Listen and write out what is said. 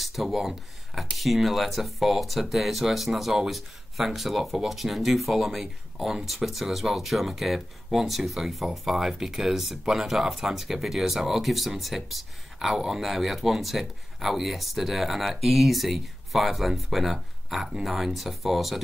To 1 accumulator for today's race. And as always, thanks a lot for watching, and do follow me on Twitter as well, Joe McCabe 12345, because when I don't have time to get videos out, I'll give some tips out on there. We had one tip out yesterday and an easy 5-length winner at 9 to 4. So.